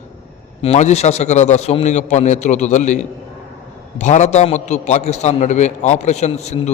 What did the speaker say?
ಮಾಜಿ ಶಾಸಕರಾದ ಸೋಮಲಿಂಗಪ್ಪ ನೇತೃತ್ವದಲ್ಲಿ ಭಾರತ ಮತ್ತು ಪಾಕಿಸ್ತಾನ ನಡುವೆ ಆಪರೇಷನ್ ಸಿಂಧೂರ್.